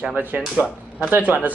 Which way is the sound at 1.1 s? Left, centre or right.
Right.